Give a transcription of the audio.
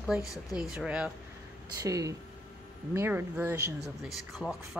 That these are our two mirrored versions of this clock